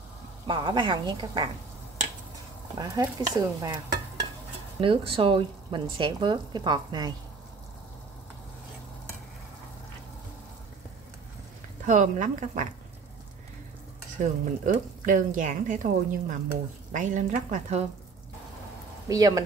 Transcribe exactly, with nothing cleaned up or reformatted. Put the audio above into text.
Bỏ vào nha các bạn. Bỏ hết cái sườn vào. Nước sôi mình sẽ vớt cái bọt này. Thơm lắm các bạn. Sườn mình ướp đơn giản thế thôi nhưng mà mùi bay lên rất là thơm. Bây giờ mình